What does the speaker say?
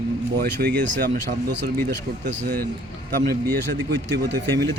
বয়স হয়ে গেছে, আপনি 7 বছর বিদেশ করতেছেন, তা আপনি বিয়ে শাদী করতে হইব তো ফ্যামিলিতে।